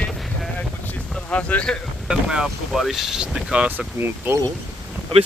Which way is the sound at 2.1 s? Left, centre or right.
Centre.